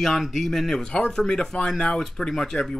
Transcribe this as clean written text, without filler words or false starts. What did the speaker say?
Neon Demon. It was hard for me to find. Now it's pretty much everywhere.